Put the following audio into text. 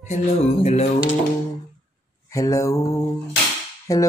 Hello, hello, hello, hello.